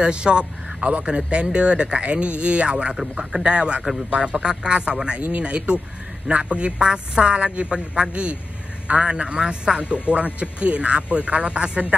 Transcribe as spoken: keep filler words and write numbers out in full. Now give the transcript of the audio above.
Shop, awak kena tender dekat N E A, awak nak kena buka kedai, awak nak kena beli barang perkakas, awak nak ini, nak itu, nak pergi pasar lagi pagi-pagi. Ah, nak masak untuk korang cekik, nak apa. Kalau tak sedap.